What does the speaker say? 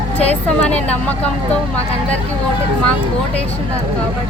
చేస్తామనే నమ్మకంతో మాకందరికీ మాకు ఓటేసినారు కాబట్టి.